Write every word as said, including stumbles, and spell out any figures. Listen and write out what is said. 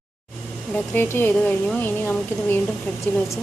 Decorate ചെയ്ത് കഴിഞ്ഞു. ഇനി നമുക്കിത് വീണ്ടും ഫ്രിഡ്ജിൽ വെച്ച്.